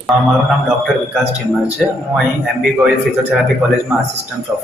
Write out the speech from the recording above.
મારું નામ ડૉક્ટર વિકાસ ઠીમર છે. હું અહીં એમબી ગોયલ ફિઝિયોથેરાપી કોલેજમાં આસિસ્ટન્ટ.